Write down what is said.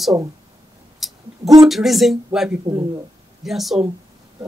Some good reason why people go. There are some.